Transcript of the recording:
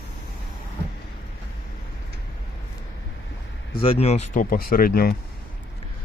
Заднього стопа середнього.